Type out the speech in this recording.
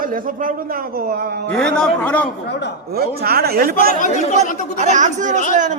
లెస problem ఉంది ఆమెకు. ఏందా ప్రాణం? ఓ, చాలా వెళ్ళిపోవాలి, వెళ్ళిపోవాలి. అరే ఆక్సిజన్ వస్తలేదని.